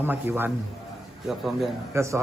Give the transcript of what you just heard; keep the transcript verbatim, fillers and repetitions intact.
มากี่วัน เกือบสองเดือน ก็ซ้อม